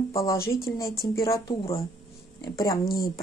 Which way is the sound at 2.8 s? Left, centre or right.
Left.